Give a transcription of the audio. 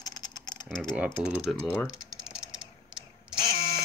I'm going to go up a little bit more.